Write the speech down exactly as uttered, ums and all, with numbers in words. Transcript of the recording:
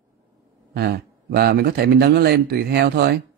À, và mình có thể mình nâng nó lên tùy theo thôi.